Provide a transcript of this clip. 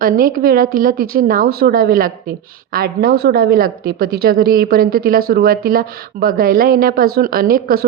अनेक वेळा तिला तिचे नाव सोडावे लागते, आडनाव सोडावे लागते. पतीच्या घरी येईपर्यंत तिला सुरुवातीला बघायला येण्यापासून अनेक कसोटी.